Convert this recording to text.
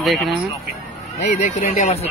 देख रहे हैं? नहीं देख रहे इंडिया वर्सेस।